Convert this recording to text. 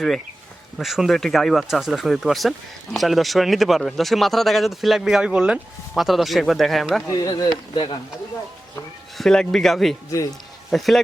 অনেক সুন্দর একটি গাভী বাচ্চা আছে দর্শক দেখতে পাচ্ছেন, চাইলে দর্শকরা নিতে পারবেন। দর্শক মাথাটা দেখা যায় ফ্লেকভি গাভী বললেন, মাথাটা দর্শক একবার দেখাই আমরা। জি, এই যে দেখান। ফ্লেকভি গাভী। জি। ফিলাক।